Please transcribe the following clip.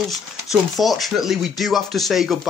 So unfortunately, we do have to say goodbye.